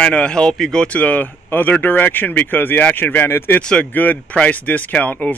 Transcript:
Trying to help you go to the other direction because the Action Van, it's a good price discount.